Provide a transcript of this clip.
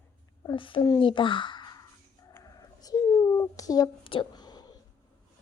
왔습니다. 휴, 귀엽죠?